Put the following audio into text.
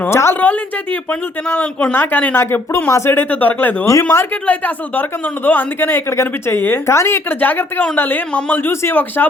చాలా రోజుల నుంచి అయితే ఈ పండ్లు తినాలనుకుంటున్నా, కానీ నాకు ఎప్పుడు మా సైడ్ అయితే దొరకలేదు. ఈ మార్కెట్ లో అయితే అసలు దొరకంది ఉండదు, అందుకనే ఇక్కడ కనిపించాయి. కానీ ఇక్కడ జాగ్రత్తగా ఉండాలి. మమ్మల్ని చూసి ఒక షాప్.